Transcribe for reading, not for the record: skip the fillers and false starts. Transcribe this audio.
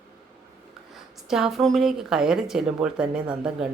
Staff റൂമിലേക്ക് കയറി ചെല്ലുമ്പോൾ തന്നെ നന്ദൻ കണ്ടു.